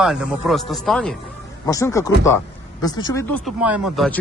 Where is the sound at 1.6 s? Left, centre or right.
Centre.